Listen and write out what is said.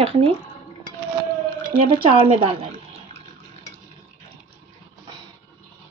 यखनी। ये अब चावल में डालना है।